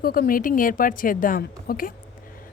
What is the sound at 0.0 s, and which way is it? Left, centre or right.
A woman's voice, left.